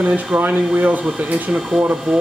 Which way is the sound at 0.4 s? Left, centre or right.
Right.